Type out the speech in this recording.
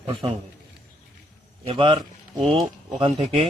ওর সঙ্গে। এবার ও ওখান থেকে।